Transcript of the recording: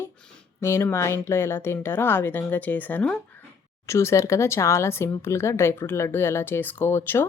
నేను మా ఇంట్లో ఎలా తింటారో ఆ విధంగా చేశాను. చూశారు కదా, చాలా సింపుల్గా డ్రై ఫ్రూట్ లడ్డు ఎలా చేసుకోవచ్చో.